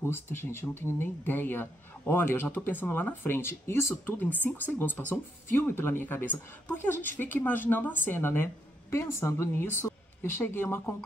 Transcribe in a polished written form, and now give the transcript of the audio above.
Custa, gente? Eu não tenho nem ideia. Olha, eu já tô pensando lá na frente. Isso tudo em 5 segundos. Passou um filme pela minha cabeça. Porque a gente fica imaginando a cena, né? Pensando nisso, eu cheguei a uma conclusão.